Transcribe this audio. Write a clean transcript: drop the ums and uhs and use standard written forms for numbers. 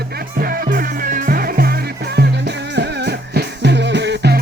கெட்ட குணமெல்லாம் மாறி போகுங்க. நல்ல.